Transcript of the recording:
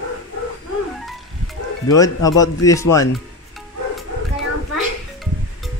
Good. How about this one? Kailangan pa.